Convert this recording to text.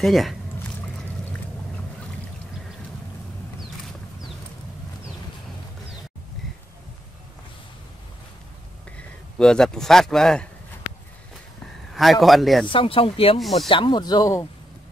Thế nhỉ? Vừa giật một phát quá, hai con liền. Song song kiếm, một chấm một rô.